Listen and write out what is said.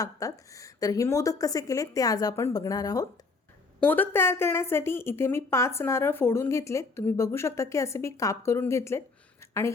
लागतात. तर ही मोदक कसे केले ते आज आपण बघणार आहोत. मोदक तयार करण्यासाठी इथे मी 5 नारळ फोडून घेतले. तुम्ही बघू शकता की असे मी काप करून घेतले आणि.